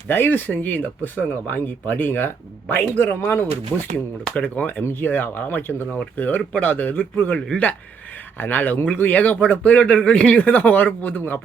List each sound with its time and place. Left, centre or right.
0.1 s speech: left